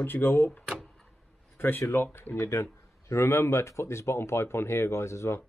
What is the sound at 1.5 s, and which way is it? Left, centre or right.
Speech, left.